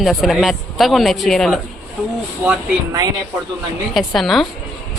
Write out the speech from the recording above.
అసలు మెత్తగా ఉన్నాయి చీరలు. 249 పడుతుందండి. ఎస్ అన్న.